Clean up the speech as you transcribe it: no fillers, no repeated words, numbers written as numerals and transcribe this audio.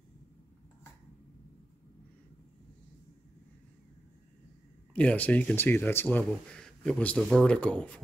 Yeah, so you can see that's level. It was the vertical.